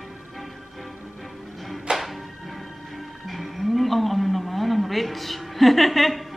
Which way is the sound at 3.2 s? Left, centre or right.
Centre.